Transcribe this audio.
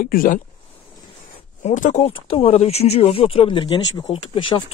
Güzel. Orta koltukta bu arada üçüncü yolcu oturabilir. Geniş bir koltuk ve şaft.